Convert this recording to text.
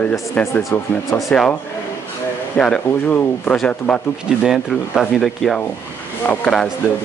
De Assistência e Desenvolvimento Social. Cara, hoje o projeto Batuque de Dentro está vindo aqui ao CRAS do